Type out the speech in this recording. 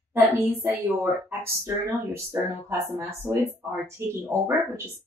That means that your external, your sternocleidomastoids are taking over, which is